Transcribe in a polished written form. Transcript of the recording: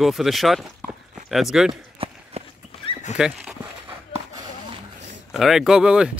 Go for the shot. That's good. Okay. All right, go, go, go.